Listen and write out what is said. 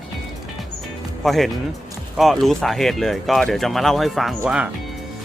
พอเห็นก็รู้สาเหตุเลย ก็เดี๋ยวจะมาเล่าให้ฟังว่า